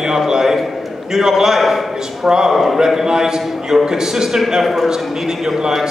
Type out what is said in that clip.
New York Life. New York Life is proud to recognize your consistent efforts in meeting your clients'